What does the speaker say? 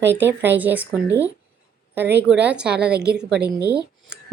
అయితే ఫ్రై చేసుకోండి. కర్రీ కూడా చాలా దగ్గరికి పడింది.